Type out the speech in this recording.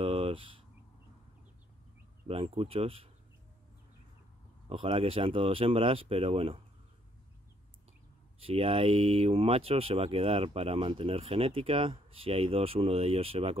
Blancuchos. Ojalá que sean todos hembras, pero bueno. Si hay un macho se va a quedar para mantener genética. Si hay dos, uno de ellos se va a